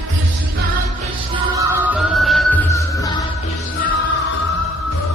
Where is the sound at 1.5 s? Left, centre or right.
Centre.